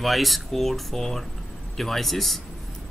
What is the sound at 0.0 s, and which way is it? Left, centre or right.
Speech, centre.